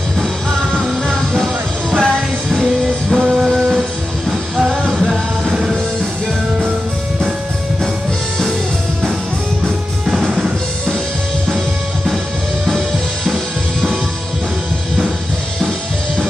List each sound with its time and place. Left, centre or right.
1.4 s music: centre
3.2 s music: centre
5.5 s music: centre
10.0 s music: centre
12.6 s music: centre